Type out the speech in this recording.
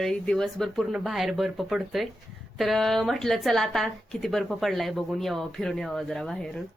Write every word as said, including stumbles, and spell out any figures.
दिवसभर पूर्ण बाहेर बर्फ पडतोय, तर अं, म्हटलं चला आता किती बर्फ पडलाय बघून यावं, फिरून यावं जरा बाहेरून.